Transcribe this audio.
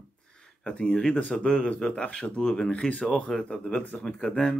פשט אין ירידת הדורות ווערט אכשר דרא וניחותא אויכעט אז די וועלט איז זיך מתקדם.